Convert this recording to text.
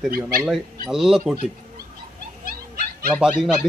தெரியும். நல்ல நல்ல கோட்டிங். நல்லா பார்த்தீங்கன்னா அப்படியே.